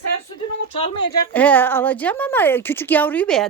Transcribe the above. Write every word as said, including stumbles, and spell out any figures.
Sen sütünü çalmayacak. He, alacağım ama küçük yavruyu beğendim.